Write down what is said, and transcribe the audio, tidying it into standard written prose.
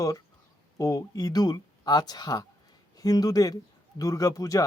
ও ঈদুল আজহা। হিন্দুদের দুর্গাপূজা।